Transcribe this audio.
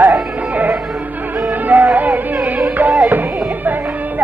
அடியே.